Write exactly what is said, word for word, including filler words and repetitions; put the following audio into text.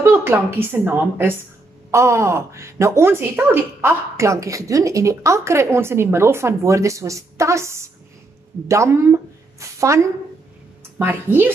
Dubbelklankie se naam is A. Nou ons het al die A klankie gedoen en die A kry ons in die middel van woorde soos tas, dam, van, maar hier.